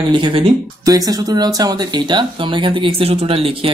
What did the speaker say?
লিখে ফেলি। তো এক্স এর সূত্রটা হচ্ছে আমাদের এইটা। তো আমরা এখান থেকে এক্স এর সূত্রটা লিখি।